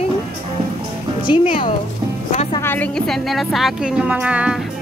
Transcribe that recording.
Gmail. Baka sakaling isend nila sa akin yung mga